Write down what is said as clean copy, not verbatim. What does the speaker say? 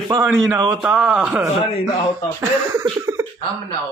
پانی نہ ہوتا۔ پانی نہ ہوتا پھر ہم نہ۔